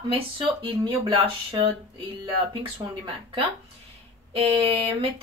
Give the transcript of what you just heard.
Ho messo il mio blush, il Pink Swoon di MAC, e metterò